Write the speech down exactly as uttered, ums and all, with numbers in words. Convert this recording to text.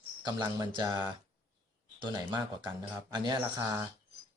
กำลังมันจะ ตัวไหนมากกว่ากันนะครับ อันนี้ราคา